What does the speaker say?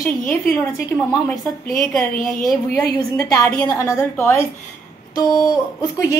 ये फील होना चाहिए कि मम्मा हमारे साथ प्ले कर रही हैं, ये we are using the teddy and another toys, तो उसको ये।